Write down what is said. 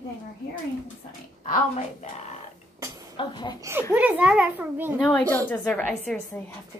Or hear anything. Sorry. Ow, my back. Okay. You deserve it for being. No, I don't deserve it. I seriously have to.